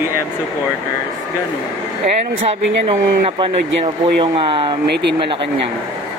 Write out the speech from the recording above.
Supporters, ganun. Eh, anong sabi niya nung napanood niya po yung Made in Malacanang?